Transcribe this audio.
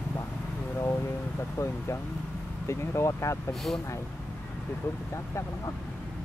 បាទរយើងទៅធ្វើអញ្ចឹងតិចហ្នឹងរត់កើតទាំងខ្លួនឯង YouTube ទៅចាប់ចាប់ទាំងអស់។